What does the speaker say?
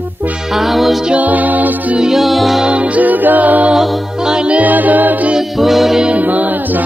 I was just too young to go. I never did put in my time.